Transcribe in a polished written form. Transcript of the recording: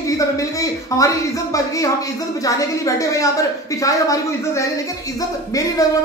जीत हमें मिल गई, हमारी इज्जत बच गई। हम इज्जत बचाने के लिए बैठे हुए यहाँ पर कि शायद हमारी कोई इज्जत रह जाए, लेकिन इज्जत मेरी नजरों।